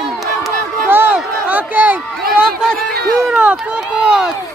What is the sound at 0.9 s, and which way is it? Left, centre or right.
Crowd, right.